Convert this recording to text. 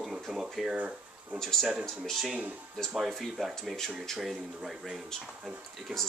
Will come up here. Once you're set into the machine, there's biofeedback to make sure you're training in the right range, and it gives us.